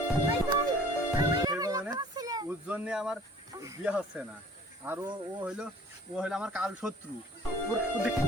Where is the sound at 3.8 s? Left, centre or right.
Centre.